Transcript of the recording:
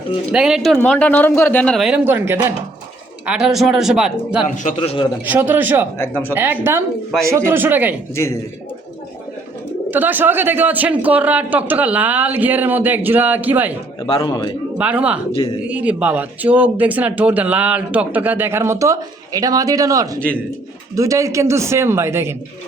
দেখেন একটু মনটা নরম করে দেন না ভাই, এরকম করেন কে? দেন 1800 1800 বাদ যান। 1700 করে দেন। 1700। একদম 1700। একদম ভাই, 1700 টাকায়। জি জি জি। তো দর্শক দেখতে পাচ্ছেন কররা টকটকা লাল গিয়ারের মধ্যে এক জোড়া কি ভাই? 12 মা ভাই। বারোমা। জি। এই রে বাবা, চোখ দেখছেন আর ঠোঁট দেন লাল টকটকা দেখার মতো। এটা মাদি, এটা নর। জি জি। দুইটাই কিন্তু সেম ভাই, দেখেন।